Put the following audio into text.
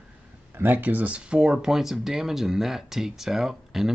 And that gives us 4 points of damage, and that takes out enemy